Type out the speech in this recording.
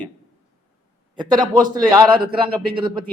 எத்தனை போஸ்டில் யார் யார் இருக்கிறாங்க அப்படிங்கிறத பற்றி.